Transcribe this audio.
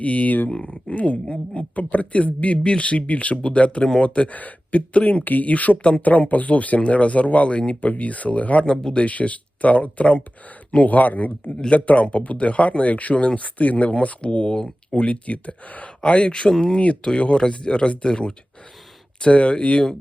І, ну, протест більше і більше буде отримувати підтримки, і щоб там Трампа зовсім не розорвали і не повісили. Гарно буде ще Трамп, ну гарно, для Трампа буде гарно, якщо він встигне в Москву улетіти. А якщо ні, то його роздеруть. Це і.